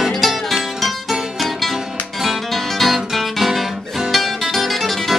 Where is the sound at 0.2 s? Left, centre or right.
Centre.